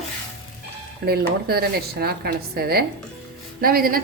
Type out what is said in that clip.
ನೋಡಿ, ಇಲ್ಲಿ ನೋಡ್ತಾ ಇದ್ರೆ ಎಷ್ಟು ಚೆನ್ನಾಗಿ ಕಾಣಿಸ್ತಾ ಇದೆ. ನಾವು ಇದನ್ನು.